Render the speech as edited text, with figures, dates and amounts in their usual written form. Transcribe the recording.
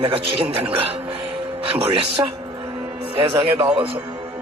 내가 죽인다는 거 몰랐어? 세상에 나와서.